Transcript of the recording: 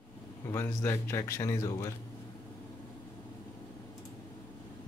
Once the extraction is over,